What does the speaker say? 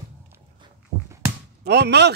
Oh, mach!